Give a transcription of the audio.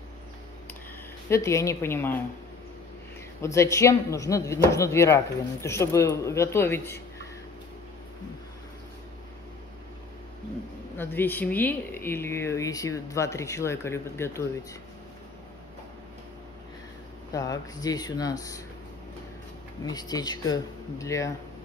Это я не понимаю. Вот зачем нужны две раковины? Это чтобы готовить на две семьи или если 2-3 человека любят готовить? Так, здесь у нас местечко для